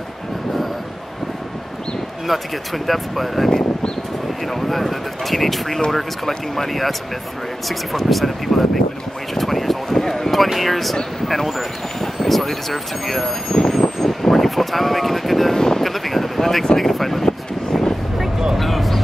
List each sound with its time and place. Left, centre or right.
2.2 s speech: centre
4.5 s speech: centre
9.3 s a sound: centre
10.3 s speech: centre
13.5 s vehicle: left
13.7 s vehicle: centre
15.5 s wind noise: centre
15.8 s a sound: centre
16.7 s speech: centre
18.6 s speech: centre